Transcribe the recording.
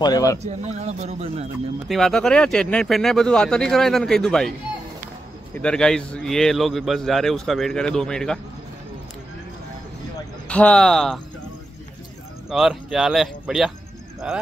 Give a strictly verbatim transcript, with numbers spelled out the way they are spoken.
અરે વાર ચેન્નઈ વાળા બરોબર ના રમે. इतनी बातें करे यार, चेन्नई फेन्नई બધું વાતો નહીં કરવાની તને કહી દઉં ભાઈ। इधर गाइस ये लोग बस जा रहे हैं, उसका वेट करे दो मिनट का। हाँ, और क्या हाल है? बढ़िया।